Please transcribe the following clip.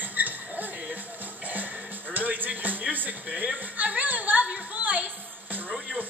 Hey, I really dig your music, babe. I really love your voice. I wrote you a